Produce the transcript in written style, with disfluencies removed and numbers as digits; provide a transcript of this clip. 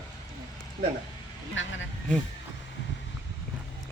นั่นน่ะ หนังอะนะ